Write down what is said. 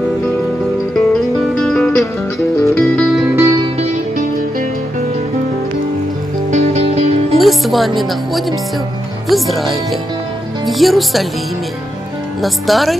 Мы с вами находимся в Израиле, в Иерусалиме, на старой